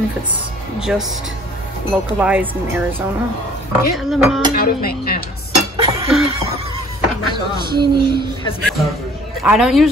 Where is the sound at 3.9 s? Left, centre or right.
Centre.